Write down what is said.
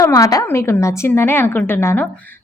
మాట మీకు నచ్చిందనే అనుకుంటున్నాను.